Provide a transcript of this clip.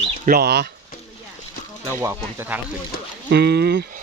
หรอ แล้วว่าผมจะทางขึ้น อืม